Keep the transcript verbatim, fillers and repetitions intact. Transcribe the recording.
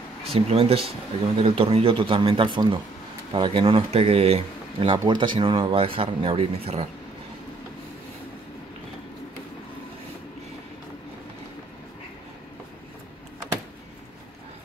Simplemente es, hay que meter el tornillo totalmente al fondo para que no nos pegue en la puerta, si no, no nos va a dejar ni abrir ni cerrar.